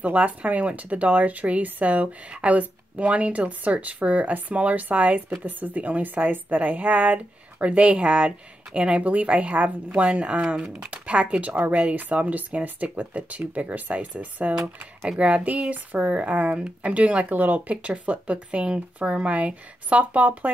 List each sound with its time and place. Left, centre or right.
0.0 s a woman's voice: right
17.3 s speech: right